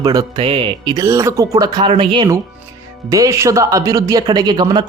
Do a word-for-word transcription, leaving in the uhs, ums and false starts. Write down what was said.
ಬಿಡುತ್ತೆ. ಇದೆಲ್ಲದಕ್ಕೂ ಕೂಡ ಕಾರಣ ಏನು? ದೇಶದ ಅಭಿವೃದ್ಧಿಯ ಕಡೆಗೆ ಗಮನ.